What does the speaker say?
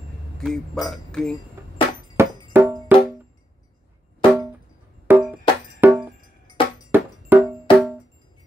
Kipak king.